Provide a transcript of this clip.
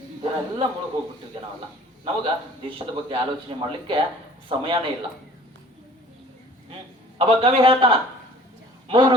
ಇದನ್ನೆಲ್ಲ ಮುಳುಗ್ ಹೋಗ್ಬಿಟ್ಟಿದ್ವಿ ನಾವೆಲ್ಲ. ನಮಗ ದೇಶದ ಬಗ್ಗೆ ಆಲೋಚನೆ ಮಾಡ್ಲಿಕ್ಕೆ ಸಮಯನೇ ಇಲ್ಲ. ಒಬ್ಬ ಕವಿ ಹೇಳ್ತಾನ, ಮೂರು.